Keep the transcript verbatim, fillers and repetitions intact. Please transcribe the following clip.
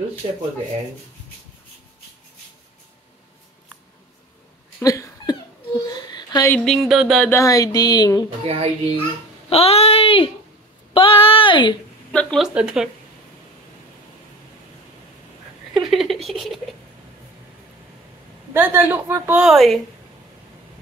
Don't step on the end. Hiding daw, Dada, hiding. Okay, hiding. Hi! Bye! Na-close the door. Dada, look for boy.